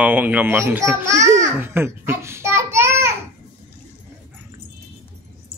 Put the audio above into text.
உங்க அம்மா.